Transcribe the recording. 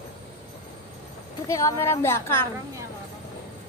Pakai kamera belakang.